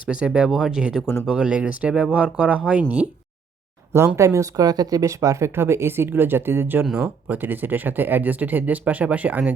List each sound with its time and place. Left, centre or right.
0.1 s speech: centre
1.0 s speech: left
1.3 s speech: centre
4.2 s speech: right
5.5 s speech: right
6.9 s speech: right
7.3 s speech: right